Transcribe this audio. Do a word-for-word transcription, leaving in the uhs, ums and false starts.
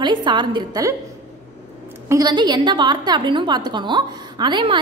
சார்ந்திருத்தல். இது வந்து எந்த வார்த்தை அப்படின்னு பார்த்துக்கணும். அதே மாதிரி.